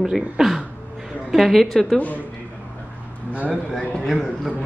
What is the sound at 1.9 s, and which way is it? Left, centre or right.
Speech, left.